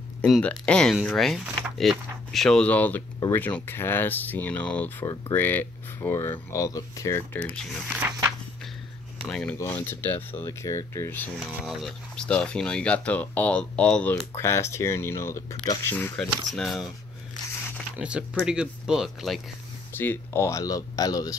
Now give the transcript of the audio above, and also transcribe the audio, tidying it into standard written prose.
In the end, right, it shows all the original cast, you know, for Grit, for all the characters, you know. I'm not gonna go into depth of the characters, you know, all the stuff. You know, you got all the cast here, and you know, the production credits now. And it's a pretty good book. Like, see, oh, I love this.